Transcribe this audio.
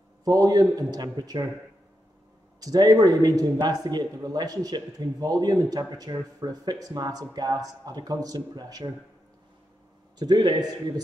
Volume and temperature. Today we're aiming to investigate the relationship between volume and temperature for a fixed mass of gas at a constant pressure. To do this, we have a